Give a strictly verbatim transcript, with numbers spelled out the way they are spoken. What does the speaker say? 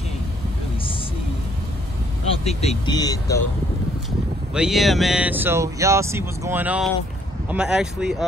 Can't really see. I don't think they did though. But yeah, man, so y'all see what's going on. I'm gonna actually uh,